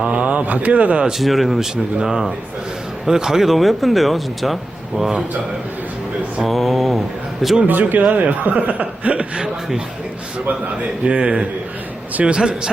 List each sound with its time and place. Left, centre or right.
0.0 s speech: right
1.2 s speech: centre
1.7 s speech: centre
6.5 s mantra: centre
7.7 s speech: right
9.4 s a sound: centre
11.0 s a man's voice: right